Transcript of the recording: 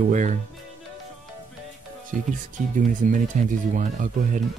Aware. So you can just keep doing this as many times as you want. I'll go ahead and